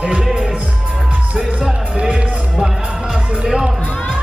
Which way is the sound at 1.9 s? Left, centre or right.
Right.